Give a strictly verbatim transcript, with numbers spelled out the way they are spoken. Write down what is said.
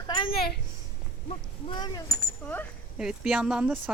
Anne. Bak böyle. Evet, bir yandan da.